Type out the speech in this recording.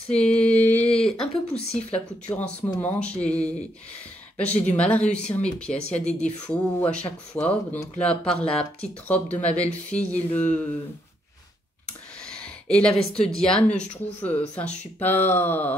C'est un peu poussif la couture en ce moment. J'ai du mal à réussir mes pièces. Il y a des défauts à chaque fois. Donc là, par la petite robe de ma belle-fille et la veste Diane, je trouve, enfin, je suis pas.